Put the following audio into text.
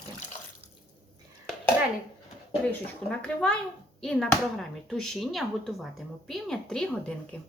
Далі кришечку накриваю і на програмі тушіння готуватиму півня 3 годинки.